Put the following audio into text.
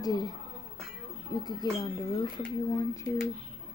You could get on the roof if you want to.